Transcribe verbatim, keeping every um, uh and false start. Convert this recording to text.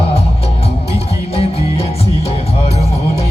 তুমি কিনে দিয়েছিলে হারমোনিয়াম।